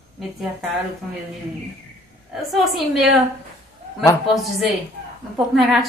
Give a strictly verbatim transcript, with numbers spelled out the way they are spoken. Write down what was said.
Meter a cara, eu tenho medo de... Eu sou assim meio, como é que eu posso dizer? Um pouco negativa.